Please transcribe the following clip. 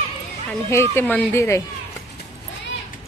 आणि हे इथे मंदिर आहे.